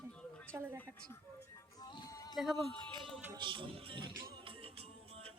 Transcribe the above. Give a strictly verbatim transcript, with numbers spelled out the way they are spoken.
চলো দেখাচ্ছি, দেখাবো।